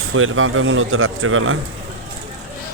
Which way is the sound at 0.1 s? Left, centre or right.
Right.